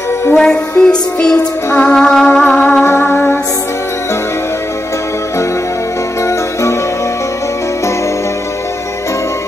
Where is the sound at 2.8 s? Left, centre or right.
Left.